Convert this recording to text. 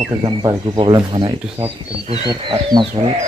Socket jumper একো problem হোৱা নাই। এইটো চাওক, 1 বছৰ 8 মাহ হ'ল।